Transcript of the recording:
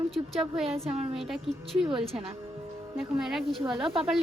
চুপচাপ হয়ে আছে আমার মেয়েটা, কিচ্ছুই বলছে না। দেখো মেয়েরা কিছু বলো পাপার।